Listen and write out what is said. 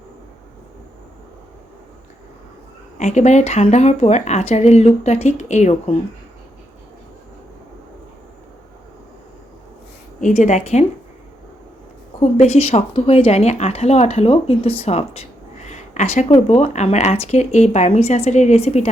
একেবারে ঠান্ডা হওয়ার পর আচারের লুকটা ঠিক এইরকম। এই যে দেখেন, খুব বেশি শক্ত হয়ে যায়নি, আঠালো আঠালো কিন্তু সফট। আশা করব আমার আজকের এই বার্মিজ আচারের রেসিপিটা।